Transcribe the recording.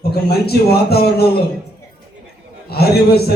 ఒక మంచి వాతావరణంలో ఆర్యవైశ్య.